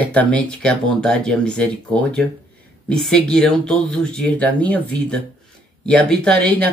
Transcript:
Certamente que a bondade e a misericórdia me seguirão todos os dias da minha vida, e habitarei na